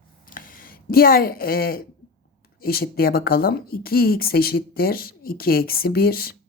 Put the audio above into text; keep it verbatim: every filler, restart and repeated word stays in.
Diğer e, eşitliğe bakalım. iki x eşittir iki eksi bir.